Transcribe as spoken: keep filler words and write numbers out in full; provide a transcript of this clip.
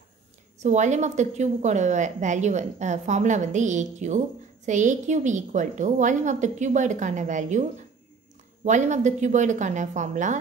So volume of the கியூபுக்கோட value formula வந்து A cube. So A cube equal to volume of the கியூபாய்டுக்கான value, volume of the கியூபாய்டுக்கான formula.